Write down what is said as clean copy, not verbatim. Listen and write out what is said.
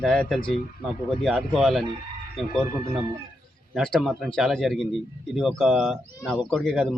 దయ తలిచి మాకు కొద్దిగా ఆదుకోవాలని మేము కోరుకుంటున్నాము. నష్టం మాత్రం చాలా జరిగింది. ఇది ఒక నా ఒక్కడికే కాదు.